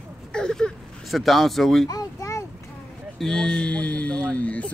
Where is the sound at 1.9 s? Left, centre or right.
Left.